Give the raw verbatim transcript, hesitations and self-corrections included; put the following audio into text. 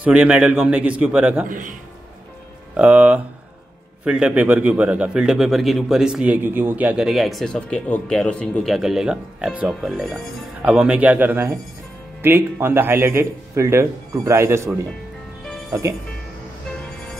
Sodium metal को हमने किसके ऊपर रखा? फिल्टर पेपर के ऊपर रखा। फिल्टर पेपर के ऊपर इसलिए क्योंकि वो क्या करेगा, access of kerosene को क्या कर लेगा, एब्जॉर्ब कर लेगा। अब हमें क्या करना है, click on the highlighted filter to dry the sodium. Okay.